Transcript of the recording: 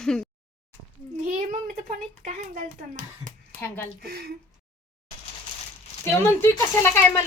हे मम्मीचा फोन इतका हँगालतो ना. हँगाल ते म्हणतोय कशाला काय मला.